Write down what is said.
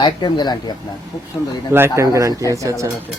Life time guarantee আপনার, খুব সুন্দর এটা। Life time guarantee, আচ্ছা।